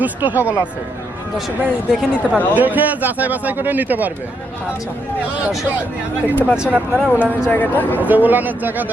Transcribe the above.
সুস্থ সবল আছে। দর্শক ভাই দেখে নিতে পারবে, দেখে যাচাই বাছাই করে নিতে পারবে। আচ্ছা দর্শক দেখতে পাচ্ছেন আপনারা ওলানের জায়গাটা, যে ওলানের জায়গা।